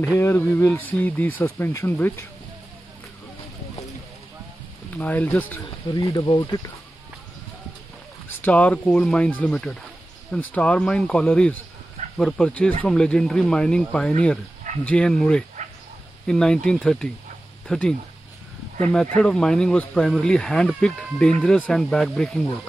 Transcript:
Here we will see the suspension bridge. I'll just read about it. Star Coal Mines Limited. When Star Mine collieries were purchased from legendary mining pioneer J.N. Murray in 1913. The method of mining was primarily hand-picked, dangerous and back-breaking work.